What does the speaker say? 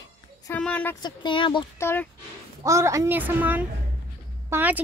सामान रख सकते हैं, बोतल और अन्य सामान। 5।